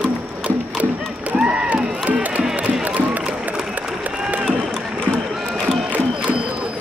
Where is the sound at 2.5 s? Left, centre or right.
Right.